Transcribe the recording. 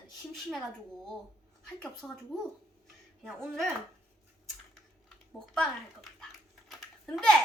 심심해가지고 할 게 없어가지고 그냥 오늘은 먹방을 할 겁니다. 근데.